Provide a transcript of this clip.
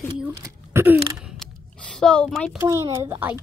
To you. So my plan is I